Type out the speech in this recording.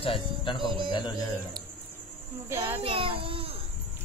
टणको बोल, hello, hello.